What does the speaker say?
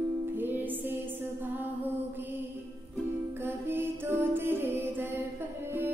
फिर से सुबह होगी कभी तो तेरे दर पर।